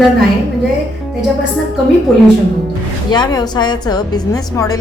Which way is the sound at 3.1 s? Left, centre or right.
Centre.